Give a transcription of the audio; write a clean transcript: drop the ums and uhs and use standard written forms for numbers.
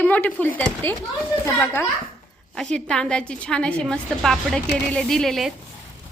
मोठे फुलतात ते. हे बघा, असे तांदळाचे छान असे मस्त पापड केलेले दिलेले आहेत.